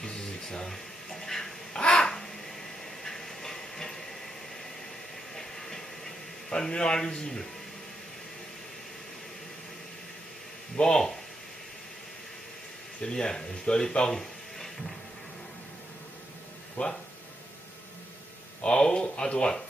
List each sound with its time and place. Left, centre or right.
0.0 s music: centre
1.7 s crow: left
3.0 s steam: centre
5.3 s a sound: centre
10.8 s speech: left
13.0 s speech: centre
16.8 s speech: left
18.6 s a sound: left